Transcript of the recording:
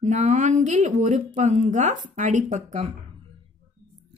1/4 of அடிப்பக்கம்.